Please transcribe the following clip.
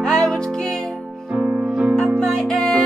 I would give up my